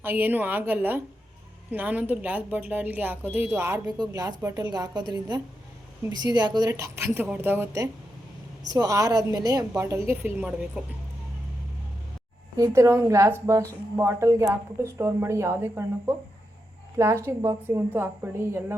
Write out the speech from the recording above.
ಏನೂ ಆಗಲ್ಲ. ನಾನಂತೂ ಗ್ಲಾಸ್ ಬಾಟಲ್ಗೆ ಹಾಕೋದು. ಇದು ಆರಬೇಕು. ಗ್ಲಾಸ್ ಬಾಟಲ್ಗೆ ಹಾಕೋದ್ರಿಂದ, ಬಿಸಿದು ಹಾಕಿದ್ರೆ ಟಪ್ ಅಂತ ಹೊಡೆದೋಗುತ್ತೆ. ಸೊ ಆರಾದಮೇಲೆ ಬಾಟಲ್ಗೆ ಫಿಲ್ ಮಾಡಬೇಕು. ಈ ಥರ ಒಂದು ಗ್ಲಾಸ್ ಬಾಟಲ್ಗೆ ಹಾಕ್ಬಿಟ್ಟು ಸ್ಟೋರ್ ಮಾಡಿ. ಯಾವುದೇ ಕಾರಣಕ್ಕೂ ಪ್ಲಾಸ್ಟಿಕ್ ಬಾಕ್ಸಿಗಂತೂ ಹಾಕ್ಬೇಡಿ ಎಲ್ಲ.